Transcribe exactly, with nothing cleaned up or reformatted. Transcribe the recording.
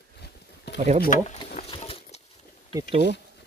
Payabo. Itu.